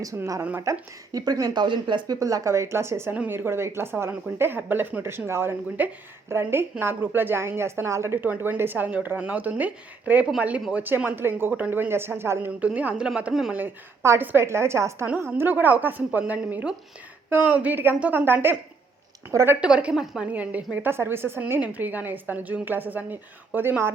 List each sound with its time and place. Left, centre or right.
0.6 s speech: right
1.2 s speech: right
2.1 s speech: right
12.5 s a woman's voice: centre
14.2 s speech: right
15.4 s speech: right
19.3 s speech: right
19.5 s a woman's voice: centre